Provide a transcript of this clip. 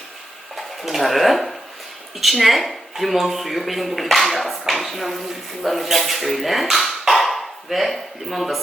Bunları. İçine limon suyu. Benim bunun içinde az kalmış. Hemen bunu kullanacağım şöyle. Ve limon da.